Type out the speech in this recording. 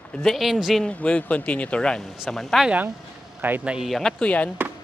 The engine will continue to run. Samantalang, kahit na iangat ko yan,